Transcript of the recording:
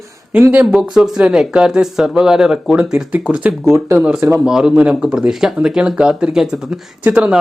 Indian box ഓഫീസിൽ തന്നെ എക്കാലത്തെ സർവ്വകാല റെക്കോർഡും തിരുത്തിക്കുറിച്ച് ഗോട്ട് എന്ന സിനിമ മാറുന്നു നമുക്ക് പ്രതീക്ഷിക്കാം. എന്തൊക്കെയാണ് കാത്തിരിക്കാൻ ചിത്രം.